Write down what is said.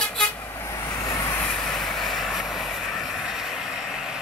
(no speech)